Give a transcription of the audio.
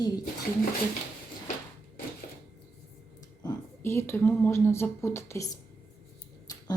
Відтінки. І тому можна запутатись.